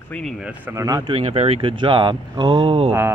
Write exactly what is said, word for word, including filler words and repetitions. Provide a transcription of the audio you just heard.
Cleaning this, and they're not doing a very good job. Oh. Uh,